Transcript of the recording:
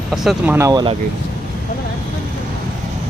असंच म्हणावं लागेल.